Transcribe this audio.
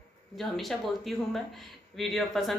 जो हमेशा बोलती हूँ मैं, वीडियो पसंद।